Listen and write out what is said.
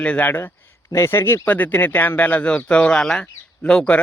झाडं नैसर्गिक पद्धतीने त्या आंब्याला जो चौर आला लवकर.